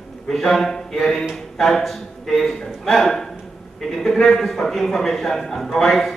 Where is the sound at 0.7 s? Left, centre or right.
Centre.